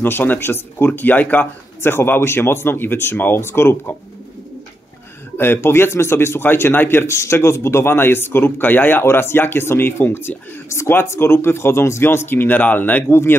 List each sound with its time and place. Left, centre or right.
0.0 s speech: left
5.4 s speech: left